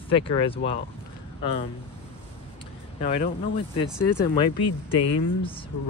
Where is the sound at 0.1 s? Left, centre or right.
Centre.